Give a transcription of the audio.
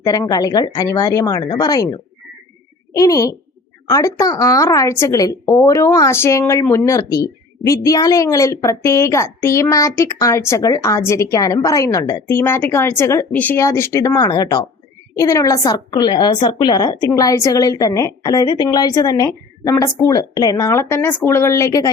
ഇത്തരം കളികൾ അനിവാര്യമാണെന്ന് പറയുന്നു. ഇനി അടുത്ത 6 ആഴ്ചകളിൽ ഓരോ ആശയങ്ങൾ മുൻനിർത്തി വിദ്യാലയങ്ങളിൽ പ്രത്യേക തീമാറ്റിക് ആഴ്ചകൾ ആചരിക്കാനും പറയുന്നുണ്ട്. തീമാറ്റിക് ആഴ്ചകൾ വിഷയാധിഷ്ഠിതമാണ് കേട്ടോ. ഇതിനുള്ള സർക്കുലർ തിങ്കളാഴ്ചകളിൽ തന്നെ, അതായത് തിങ്കളാഴ്ച തന്നെ നമ്മുടെ സ്കൂള് അല്ലെ, നാളെ തന്നെ സ്കൂളുകളിലേക്ക്.